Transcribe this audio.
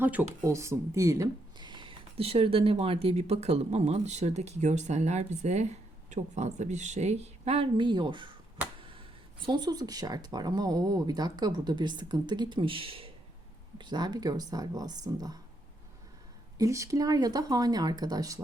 Çok olsun diyelim. Dışarıda ne var diye bir bakalım ama dışarıdaki görseller bize çok fazla bir şey vermiyor. Sonsuzluk işareti var ama o bir dakika, burada bir sıkıntı gitmiş. Güzel bir görsel bu aslında. İlişkiler ya da hane arkadaşlar.